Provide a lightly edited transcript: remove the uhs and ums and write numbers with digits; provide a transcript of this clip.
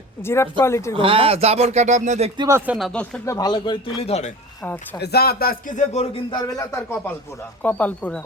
Giraffe কোয়ালিটির গরু। হ্যাঁ, জাবর কাটা আপনি দেখতে পাচ্ছেন না, দর্শকরা ভালো করে তুলে ধরেন। আচ্ছা। জাত আজকে যে গরু কিনতে পারবে না তার কপাল পোড়া। কপাল পোড়া।